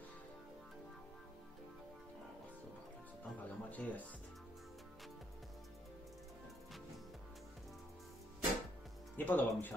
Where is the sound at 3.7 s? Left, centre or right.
Centre.